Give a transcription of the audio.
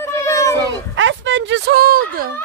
Espen, just hold.